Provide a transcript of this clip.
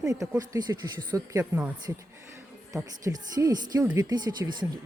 Також 1615. Так, стільці і стіл.